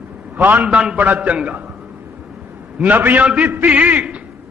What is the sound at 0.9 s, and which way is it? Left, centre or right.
Speech, right.